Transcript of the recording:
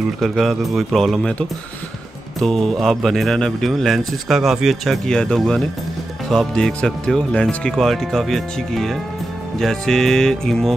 कर अगर कोई प्रॉब्लम है तो आप बने रहना वीडियो में। लेंस इसका काफ़ी अच्छा किया है दहुआ ने, तो आप देख सकते हो लेंस की क्वालिटी काफ़ी अच्छी की है। जैसे ईमो।